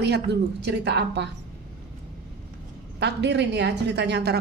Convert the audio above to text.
Lihat dulu cerita apa. Takdir ini ya ceritanya antara